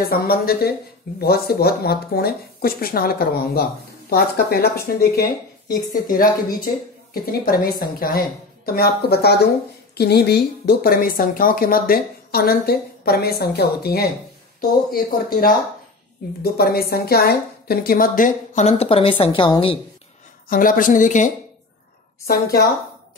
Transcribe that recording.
संबंधित बहुत से बहुत महत्वपूर्ण कुछ प्रश्न हल करवाऊंगा। तो आज का पहला प्रश्न देखें, 1 से 13 के बीच कितनी परिमेय संख्या है। तो मैं आपको बता दूं कि किन्हीं भी दो परिमेय संख्याओं के मध्य अनंत परिमेय संख्या होती है। तो 1 और 13 दो परिमेय संख्या है, तो इनके मध्य अनंत परिमेय संख्या होंगी। अगला प्रश्न देखें, संख्या।